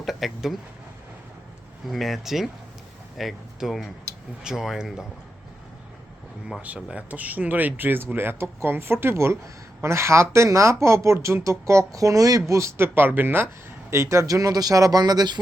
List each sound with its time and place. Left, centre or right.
0.0 s speech: centre
1.9 s speech: centre
6.7 s speech: centre
7.1 s speech: right
12.5 s speech: right